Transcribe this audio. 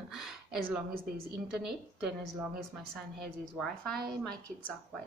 As long as there's internet and as long as my son has his Wi-Fi, my kids are quite